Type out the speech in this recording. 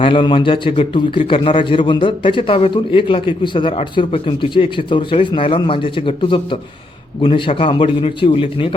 Nylon मांजाचे गट्टू विक्री करणारा जेरबंद. त्याच्या ताब्यातून 1,21,800 रुपये किमतीचे 144 नायलॉन मांजाचे गट्टू जप्त. गुन्हे शाखा अंबड युनिटची उल्लेखनीय.